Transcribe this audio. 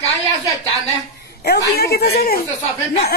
Cá e ajeitar, né? Eu vim aqui fazer o quê? Você só vem pra